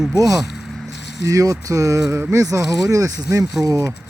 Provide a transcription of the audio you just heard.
В Бога. І от ми заговорилися з ним про